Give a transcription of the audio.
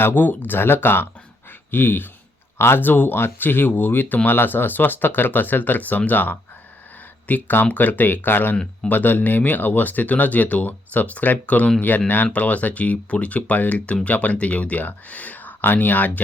लागू झालं का? ही आजची ही ओवी तुम्हाला अस्वस्थ करत असेल तर समजा ती काम करते, कारण बदल नेहमी अवस्थेतूनच येतो. सबस्क्राईब करून या ज्ञान प्रवासाची पुढची पायरी तुमच्यापर्यंत येऊ द्या. आणि आज.